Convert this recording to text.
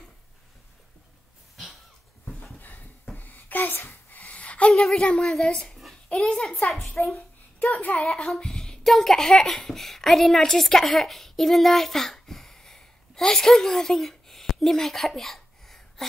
Guys, I've never done one of those. It isn't such thing. Don't try it at home. Don't get hurt. I did not just get hurt, even though I fell. Let's go in the living room and do my cartwheel.